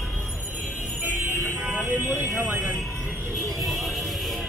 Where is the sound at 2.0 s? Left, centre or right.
Right.